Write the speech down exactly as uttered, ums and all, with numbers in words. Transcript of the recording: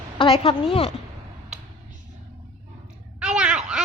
อะไรครับเนี่ย อะไร